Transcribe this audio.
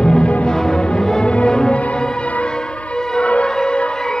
(no speech)